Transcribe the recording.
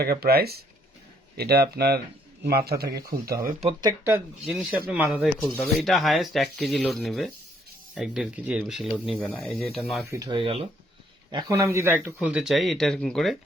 টাকা প্রাইস। এটা আপনার মাথা থেকে খুলতে হবে, প্রত্যেকটা জিনিসই আপনি মাথা থেকে খুলতে হবে। এটা highest 1 KG load নেবে, 1-1.5 কেজি, এর বেশি লোড নেবে না। এই যে এটা 9 ফিট হয়ে গেল। এখন আমি যদি একটু খুলতে চাই, এটা এরকম করে।